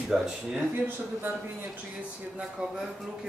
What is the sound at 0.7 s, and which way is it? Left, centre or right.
A man's voice, right.